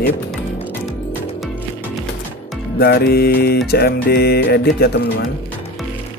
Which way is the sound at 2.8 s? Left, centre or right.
Left.